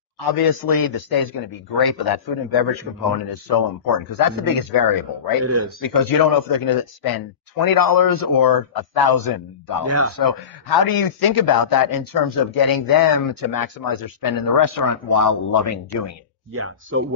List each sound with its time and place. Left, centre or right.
0.3 s a man's voice: left
5.4 s speech: right
5.9 s a man's voice: left
16.5 s speech: right